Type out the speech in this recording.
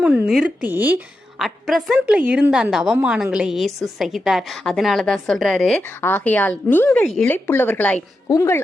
முன் நிறுத்தி அட் பிரசன்ட்ல இருந்த அந்த அவமானங்களை இயேசு சகித்தார். அதனால தான் சொல்றாரு, ஆகையால் நீங்கள் இளைப்புள்ளவர்களாய் உங்கள்